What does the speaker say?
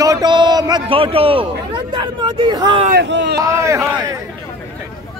घोटो मत घोटो। नरेंद्र मोदी हाय हाय हाय।